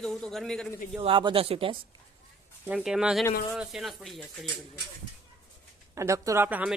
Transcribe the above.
હું તો ગરમી ગરમી થઈ ગયો. આ બધા સ્વીટેસ, કેમ કે એમાં છે ને મારો સેના જ પડી જાય ઘડીએ ઘડીએ. આ દફતર આપણે સામે.